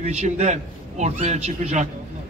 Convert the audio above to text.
Biçimde ortaya çıkacak.